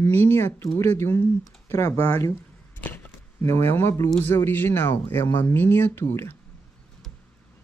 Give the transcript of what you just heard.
Miniatura de um trabalho, não é uma blusa original, é uma miniatura.